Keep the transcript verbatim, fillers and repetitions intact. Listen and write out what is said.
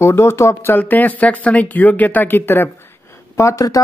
और दोस्तों अब चलते हैं शैक्षणिक योग्यता की तरफ। पात्रता।